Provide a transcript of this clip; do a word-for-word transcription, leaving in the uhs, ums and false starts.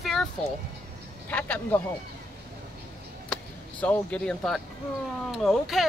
Fearful, pack up and go home. So Gideon thought, mm, okay.